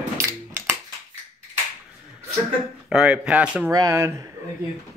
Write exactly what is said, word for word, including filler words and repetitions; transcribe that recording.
All right, pass them round. Thank you.